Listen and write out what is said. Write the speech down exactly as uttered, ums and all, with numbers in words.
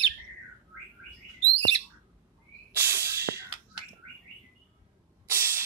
(no speech)